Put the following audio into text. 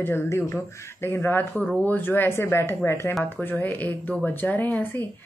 जल्दी उठूँ, लेकिन रात को रोज़ जो है ऐसे बैठक बैठ रहे हैं, रात को जो है 1-2 बज जा रहे हैं ऐसे ही।